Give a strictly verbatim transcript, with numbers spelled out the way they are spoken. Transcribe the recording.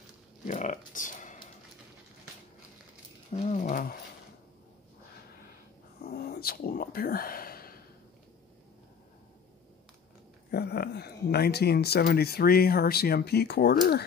Got, oh wow. Let's hold them up here. Got a nineteen seventy-three R C M P quarter.